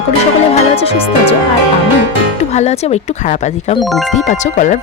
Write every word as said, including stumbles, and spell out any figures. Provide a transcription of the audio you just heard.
করি সকলে ভালো আছে, সুস্থ আছো। আর আমি একটু ভালো আছি, আবার একটু খারাপ আছি, কারণ বুঝতেই পারছো গলার।